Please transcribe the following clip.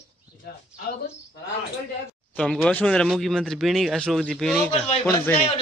तो हमको वसुंधरा मुख्यमंत्री पीणी, अशोक जी पीणी का, कुण पीणी?